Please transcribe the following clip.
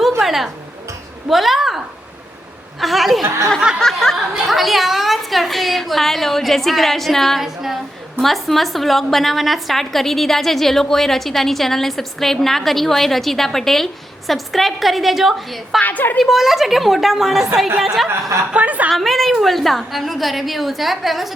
પડે, બોલો હાલી. ખાલી આવા જ કરશે એ બોલશે. હેલો, જય શ્રી કૃષ્ણ. મસ્ત મસ્ત વ્લોગ બનાવવાના સ્ટાર્ટ કરી દીધા છે. જે લોકોએ રચિતાની ચેનલને સબસ્ક્રાઈબ ના કરી હોય, રચિતા પટેલ, સબસ્ક્રાઈબ કરી દેજો. પાછળથી બોલે છે કે મોટા માણસ થઈ ગયા છે, પણ સામે નહીં બોલતા. એમનું ઘરે બી એવું છે. ફેમસ.